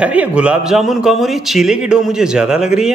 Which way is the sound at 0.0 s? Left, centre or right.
Centre.